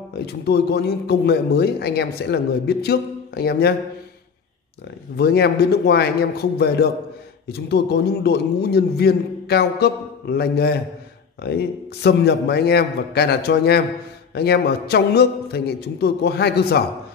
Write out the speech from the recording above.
Đấy, chúng tôi có những công nghệ mới, anh em sẽ là người biết trước anh em nhé. Đấy, với anh em bên nước ngoài anh em không về được thì chúng tôi có những đội ngũ nhân viên cao cấp lành nghề. Đấy, xâm nhập mà anh em và cài đặt cho anh em. Anh em ở trong nước thì chúng tôi có hai cơ sở.